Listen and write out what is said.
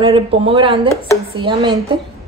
El pomo grande, sencillamente.